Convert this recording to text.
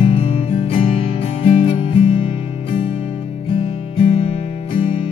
(no speech)